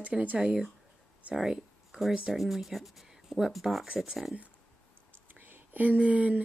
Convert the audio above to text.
It's going to tell you, sorry, Cora's starting to wake up, what box it's in. And then